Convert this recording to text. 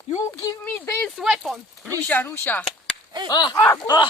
You give me this weapon. Rusia, Rusia. A,